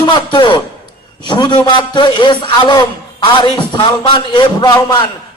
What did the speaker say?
শুধুমাত্র এস আলম আর এই সালমান এফ রহমান।